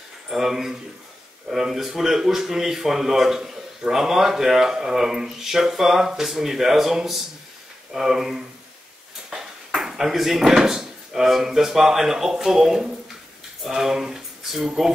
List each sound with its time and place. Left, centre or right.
0.3 s speech: centre
9.3 s ping: centre
9.8 s speech: centre